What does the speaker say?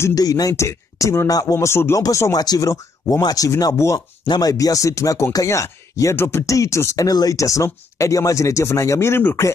Tunde United team no na wɔn so deɛ wɔn pɛ sɛ wɔn achieve no, wɔn achieve no aboɔ na ma ebia so etumi akɔnkan a yɛ drop details ɛne latest no ɛde ama gyina tiefo na Nyame nim nokorɛ.